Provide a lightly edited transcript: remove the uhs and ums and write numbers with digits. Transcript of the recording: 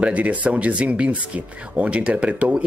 A direção de Ziembinski, onde interpretou